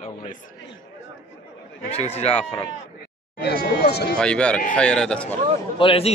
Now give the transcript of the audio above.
الله يسر. نمشيو لاتجاه أخرى. الله يبارك خير هذا تبارك. والعزيز.